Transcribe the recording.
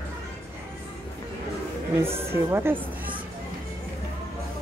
Let me see, what is this?